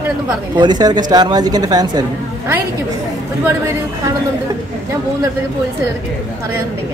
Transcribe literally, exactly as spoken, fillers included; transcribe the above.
അങ്ങനെയൊന്നും പറഞ്ഞില്ല. പോലീസുകാരൊക്കെ star മാജിക്കിന്റെ fans ആയിരിക്കും. ആയിരിക്കും, ഒരുപാട് പേര് കാണുന്നുണ്ട്. ഞാൻ പോകുന്നിടത്തൊക്കെ പോലീസുകാർക്ക് പറയാറുണ്ടെങ്കിൽ.